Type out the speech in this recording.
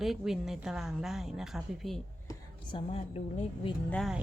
เลขวินในตารางได้นะคะพี่ๆ สามารถดูเลขวินได้